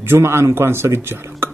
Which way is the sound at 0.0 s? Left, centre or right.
Right.